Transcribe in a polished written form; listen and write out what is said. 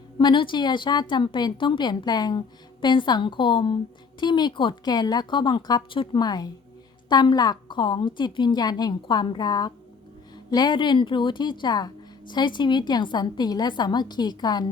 มนุษยชาติจำเป็นต้องเปลี่ยนแปลงเป็นสังคมที่มีกฎเกณฑ์และข้อบังคับชุดใหม่ ตามหลักของจิตวิญญาณแห่งความรัก และเรียนรู้ที่จะใช้ชีวิตอย่างสันติและสามัคคีกัน